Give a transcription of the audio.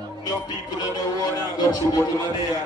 No people don't know what I got through, but you are there.